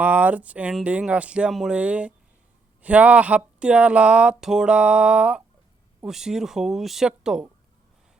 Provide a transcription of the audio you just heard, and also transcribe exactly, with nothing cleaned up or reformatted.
March ending असल्यामुळे ह्या हप्त्याला थोडा उशीर होऊ शकतो.